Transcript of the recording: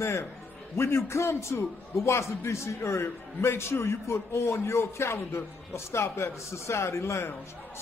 Now, when you come to the Washington, D.C. area, make sure you put on your calendar a stop at the Society Lounge.